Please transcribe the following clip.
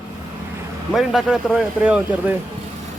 ഇമ്മാരി ഉണ്ടാക്കാൻ എത്രയോ ചെറുത്?